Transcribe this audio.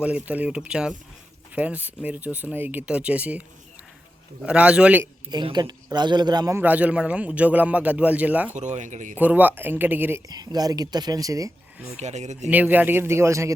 గిత్తలు YouTube channel. Friends, మీరు చూస్తున్న ఈ గిత్త వచ్చేసి రాజోలి గ్రామం, రాజోలి మండలం, జోగులాంబ గద్వాల జిల్లా, కుర్వ వెంకటగిరి గారి గిత్త ఫ్రెండ్స్. ఇది న్యూ కేటగిరీ దిగవలసిన.